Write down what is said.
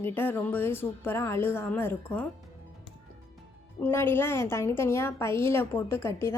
கிட்ட ரொம்பவே சூப்பராக அழுகாமல் இருக்கும். முன்னாடிலாம் தனித்தனியாக பையில் போட்டு கட்டி தான்.